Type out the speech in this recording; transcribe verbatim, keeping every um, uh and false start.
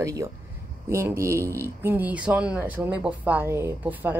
Dio. Quindi, quindi Son secondo me può fare, può fare.